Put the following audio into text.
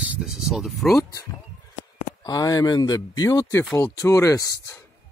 This is all the fruit. I'm in the beautiful tourist